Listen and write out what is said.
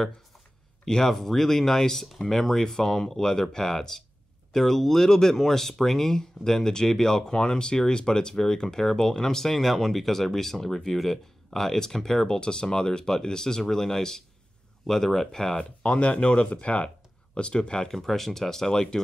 You have really nice memory foam leather pads. They're a little bit more springy than the JBL Quanum series, but it's very comparable. And I'm saying that one because I recently reviewed it. It's comparable to some others, but this is a really nice leatherette pad. On that note of the pad, let's do a pad compression test. I like doing